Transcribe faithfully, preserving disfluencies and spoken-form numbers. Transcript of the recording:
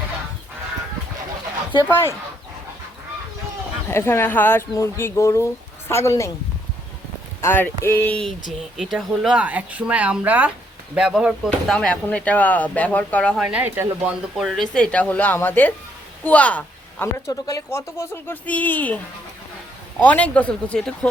সেপাই। এখানে হাঁস, মুরগি, গরু, ছাগল নেই। আর এই যে এটা হলো একসময় আমরা ব্যবহার করতাম, এখন এটা ব্যবহার করা হয় না, এটা হলো বন্ধ পড়ে রয়েছে। এটা হলো আমাদের কুয়া। আমরা ছোটকালে কত গোসল করছি, অনেক গোসল করছি। এটা।